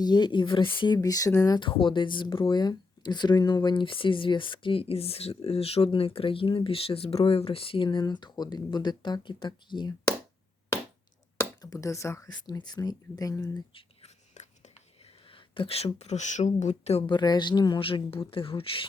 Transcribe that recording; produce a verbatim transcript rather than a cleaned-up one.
Є, і в Росії більше не надходить зброя. Зруйновані всі зв'язки, із жодної країни більше зброя в Росії не надходить. Буде так і так є. Буде захист міцний і вдень, і вночі. Так що прошу, будьте обережні, можуть бути гучні.